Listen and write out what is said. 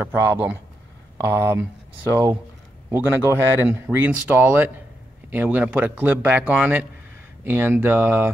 Problem. So we're gonna go ahead and reinstall it, and we're gonna put a clip back on it, and